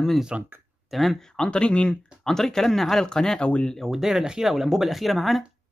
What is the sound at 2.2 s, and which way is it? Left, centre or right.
Speech, centre.